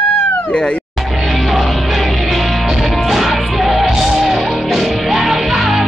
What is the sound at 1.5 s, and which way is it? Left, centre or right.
Music, centre.